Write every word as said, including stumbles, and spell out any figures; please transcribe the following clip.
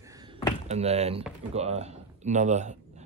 And then we've got a, another.